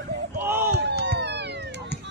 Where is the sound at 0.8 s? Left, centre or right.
Right.